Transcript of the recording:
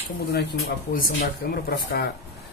Estou mudando aqui a posição da câmera para ficar